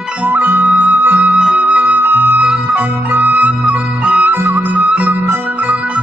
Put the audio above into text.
(no speech)